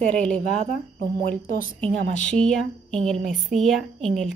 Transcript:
Ser elevada, los muertos en Hamashiach, en el Mesías, en el